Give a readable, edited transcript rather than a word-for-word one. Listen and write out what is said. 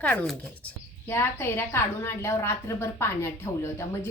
काढून घ्यायचे. ह्या कैऱ्या काढून आणल्यावर रात्रभर पाण्यात ठेवल्या होत्या, म्हणजे.